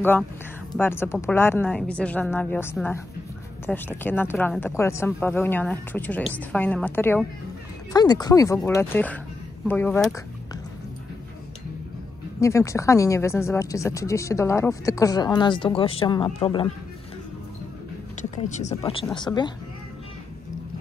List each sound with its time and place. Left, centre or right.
0.0 s a woman's voice: centre
12.4 s speech: centre
18.3 s speech: left